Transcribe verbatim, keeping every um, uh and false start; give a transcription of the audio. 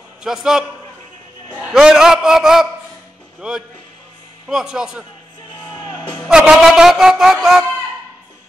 Chest up. Good, up, up, up. Good. Come on, Chelsea. Up, up, up, up, up, up, up.